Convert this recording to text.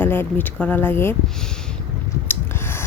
Admit করা লাগে।